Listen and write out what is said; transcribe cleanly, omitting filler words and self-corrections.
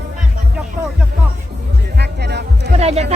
จกโก้จกโก้ คักแท้ดอก ก็ได้จะ